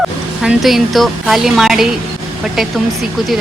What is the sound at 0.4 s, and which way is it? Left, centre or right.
Speech, centre.